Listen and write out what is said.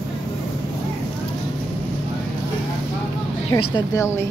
Here's the deli.